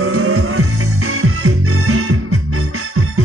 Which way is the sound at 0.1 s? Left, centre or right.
Right.